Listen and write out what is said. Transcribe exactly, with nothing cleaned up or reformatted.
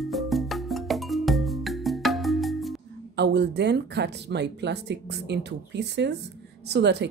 I will then cut my plastics into pieces so that I